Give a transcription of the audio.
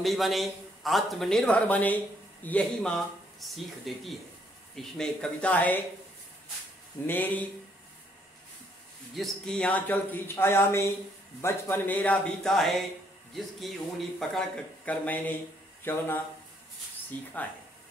बने, आत्मनिर्भर बने, यही माँ सीख देती है। इसमें कविता है, मेरी जिसकी आंचल की छाया में बचपन मेरा बीता है, जिसकी उंगली पकड़ कर मैंने चलना सीखा है।